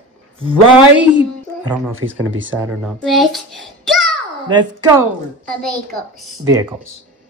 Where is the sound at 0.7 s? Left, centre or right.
Centre.